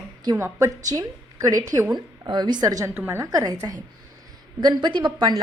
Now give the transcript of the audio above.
किंवा पश्चिमकडे ठेवून विसर्जन तुम्हाला करायचं आहे. गणपती बाप्पांना.